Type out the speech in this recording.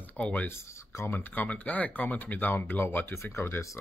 Always comment me down below what you think of this.